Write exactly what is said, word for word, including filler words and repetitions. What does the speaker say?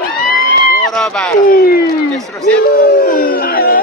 सोह्र बाह्र तेस्रो सेट।